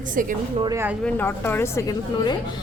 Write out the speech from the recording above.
Second ফ্লোরে আসবেন, north টাওয়ারের সেকেন্ড ফ্লোরে।